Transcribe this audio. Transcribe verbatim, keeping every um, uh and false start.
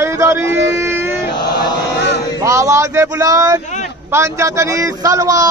हैदरी, बावाज़े बुलंद पंजतनी सलवात।